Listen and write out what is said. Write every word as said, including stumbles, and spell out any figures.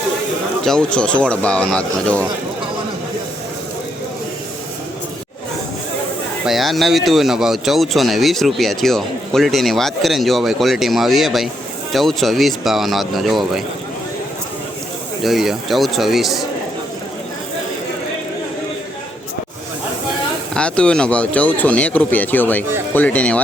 ચૌદસો સોળ ભાવનો આજનો. જુઓ ભાઈ, આ નવી તુવેરનો ભાવ ચૌદસો ને વીસ રૂપિયા થયો. ક્વોલિટીની વાત કરીએ ને, જુઓ ભાઈ, ક્વોલિટીમાં આવીએ ભાઈ, ચૌદસો વીસ ભાવનો આજનો. જુઓ ભાઈ, જોઈ લો, ચૌદસો વીસ. આ તુવેરનો ભાવ ચૌદસો ને એક રૂપિયા થયો ભાઈ. ક્વોલિટીની વાત.